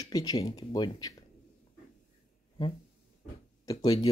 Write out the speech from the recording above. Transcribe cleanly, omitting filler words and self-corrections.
Печеньки, Бончик. Такой.